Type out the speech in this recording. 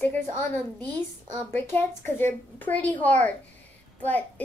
Stickers on these BrickHeadz because they're pretty hard. But